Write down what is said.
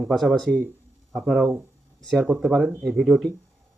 পাশাপাশি আপনারাও শেয়ার করতে পারেন এই ভিডিওটি।